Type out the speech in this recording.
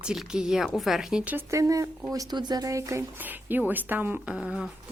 Тільки є у верхній частині, ось тут за рейкою, і ось там.